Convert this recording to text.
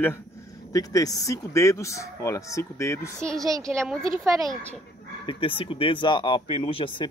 Tem que ter 5 dedos, olha, 5 dedos. Sim, gente, ele é muito diferente. Tem que ter 5 dedos, a penugem sempre.